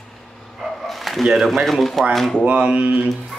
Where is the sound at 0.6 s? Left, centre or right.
Centre.